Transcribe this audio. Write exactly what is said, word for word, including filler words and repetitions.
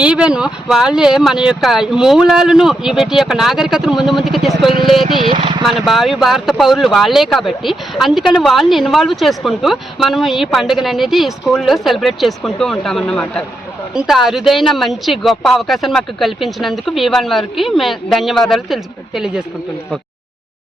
Even వాళ్ళే మన యొక్క మూలాలను, ఈ వీటి యొక్క నాగరికతను ముందు ముందుకు తీసుకెళ్ళేది మన భావి భారత పౌరులు వాళ్ళే కాబట్టి, అందుకని వాళ్ళని ఇన్వాల్వ్ చేసుకుంటూ మనం ఈ పండుగను అనేది స్కూల్లో సెలబ్రేట్ చేసుకుంటూ ఉంటామన్నమాట. ఇంత అరుదైన మంచి గొప్ప అవకాశాన్ని మాకు కల్పించినందుకు వి వన్ వారికి మే ధన్యవాదాలు తెలుసు తెలియజేసుకుంటున్నాం.